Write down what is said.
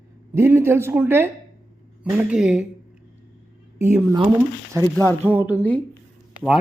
దీన్ని తెలుసుకుంటే మనకి ఈ నామం సరిగ్గా అర్థమవుతుంది.